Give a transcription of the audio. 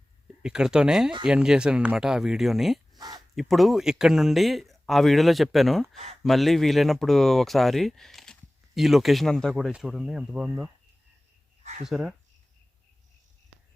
ఇక్కడితోనే end చేశాను అనమాట ఆ వీడియోని. ఇప్పుడు ఇక్కడ నుండి ఆ వీడియోలో చెప్పాను, మళ్ళీ వీలైనప్పుడు ఒకసారి ఈ లొకేషన్ అంతా కూడా చూడండి ఎంత బాగుందో చూసారా.